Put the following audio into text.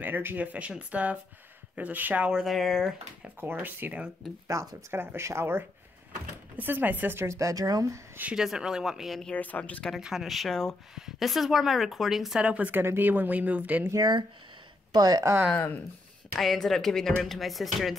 Energy efficient stuff. There's a shower there. Of course, you know, the bathroom's gotta have a shower. This is my sister's bedroom. She doesn't really want me in here, so I'm just gonna kind of show. This is where my recording setup was gonna be when we moved in here. But I ended up giving the room to my sister.